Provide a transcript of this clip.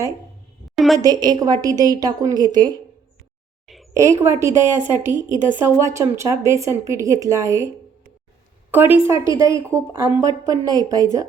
मध्ये एक वाटी दही टाकून घेते. एक वाटी दह्यासाठी इथं 1.25 चमचा बेसन पीठ घेतलं आहे. कढीसाठी दही खूप आंबट पण नाही पाहिजे.